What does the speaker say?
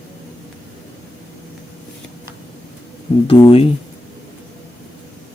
2।